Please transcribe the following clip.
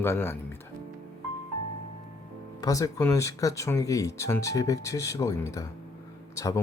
공간은 아닙니다. 파세코는 시가총액이 2,770억입니다. 자본